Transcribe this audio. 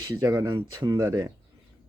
시작하는 첫날에.